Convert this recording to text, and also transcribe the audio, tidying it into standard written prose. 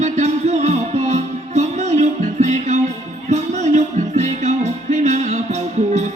ประจำคืออปอสองมือยกนั่นใส่เกาสองมือยกนั่นใส่เกาให้มาเป่าคู